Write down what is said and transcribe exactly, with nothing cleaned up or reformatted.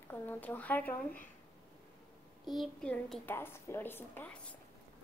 Con otro jarrón y plantitas, florecitas.